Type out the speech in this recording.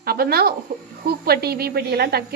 அப்போ தான் ஹூக் பட்டி வி பட்டியெல்லாம்.